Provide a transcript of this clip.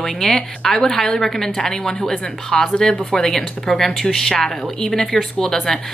It. I would highly recommend to anyone who isn't positive before they get into the program to shadow, even if your school doesn't